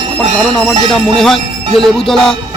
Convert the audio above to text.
আমার কারণ আমার যেটা মনে হয় যে লেবুতলা